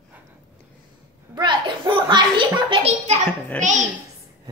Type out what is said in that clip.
Bruh, why do you make that face?